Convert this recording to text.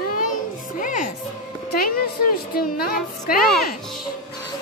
Says dinosaurs do not scratch.